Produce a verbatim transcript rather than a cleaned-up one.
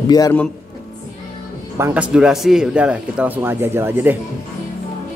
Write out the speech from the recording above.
Biar pangkas durasi, udahlah kita langsung aja aja aja deh.